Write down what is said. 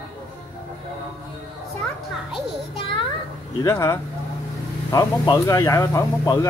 Sót thỏi gì đó. Gì đó hả? Thổi bóng bự ra, dạy ba thổi bóng bự ra.